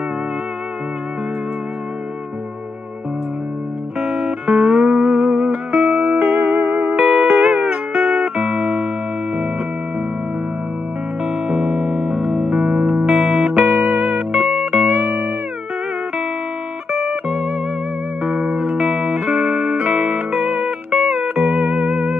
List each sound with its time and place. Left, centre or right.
4.0 s music: centre
5.9 s music: right
6.2 s music: centre
11.6 s music: right
13.0 s music: centre
14.9 s music: right
16.9 s music: centre
19.1 s music: right
19.4 s music: centre
19.8 s music: right
20.1 s music: centre